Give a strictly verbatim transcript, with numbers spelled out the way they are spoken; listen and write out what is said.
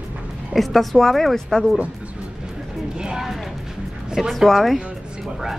¿Está suave o está duro? ¿Es suave?